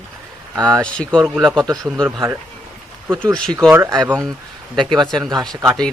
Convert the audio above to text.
শিকড়গুলো কত সুন্দর, প্রচুর শিকড় এবং দেখতে পাচ্ছেন ঘাস।